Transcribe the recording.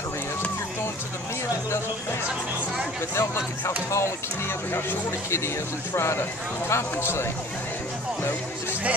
Is. If you're throwing to the mid, it doesn't matter. But they'll look at how tall a kid is or how short a kid is and try to compensate. No.